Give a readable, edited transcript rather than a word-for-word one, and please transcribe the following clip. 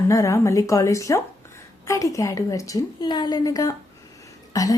అన్నారా మళ్ళీ కాలేజ్లో? అడిగాడు అర్జున్ లాలనగా. అలా.